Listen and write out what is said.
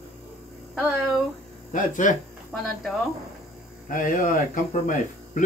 Hello. That's it. Wanado. Hi, I come for my